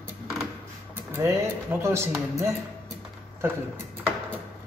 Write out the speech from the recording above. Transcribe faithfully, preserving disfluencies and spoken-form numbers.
Ve motor sinyalini takıyorum.